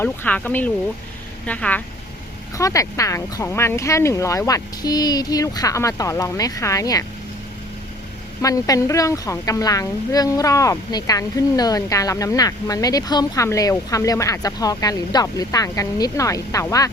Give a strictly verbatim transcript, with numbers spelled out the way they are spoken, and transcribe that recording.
ลูกค้าก็ไม่รู้ นะคะ ข้อแตกต่างของมันแค่ หนึ่งร้อย วัตต์ที่ที่ลูกค้าเอามาต่อรองแม่ค้าเนี่ย มันเป็นเรื่องของกำลังเรื่องรอบในการขึ้นเนินการรับน้ำหนัก มันไม่ได้เพิ่มความเร็ว ความเร็วมันอาจจะพอกันหรือ drop หรือต่างกันนิดหน่อย แต่ว่า